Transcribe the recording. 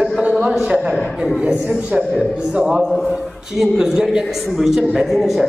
قىلىدىغان شەھەر، يەنى يەسرىب شەھىرى، بىزنىڭ ھازىر كېيىن ئۆزگەرگەن ئىسمى بويىچە مەدىنە شەھىرى.